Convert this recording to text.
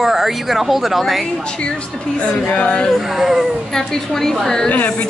Or are you going to hold it all night? Cheers to peace. Oh, God. Happy 21st. Happy